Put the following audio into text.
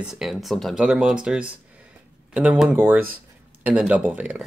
And sometimes other monsters, and then 1 Gorz, and then double Veiler.